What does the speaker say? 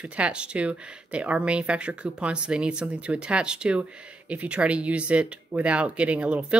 To attach to. They are manufacturer coupons, so they need something to attach to. If you try to use it without getting a little fill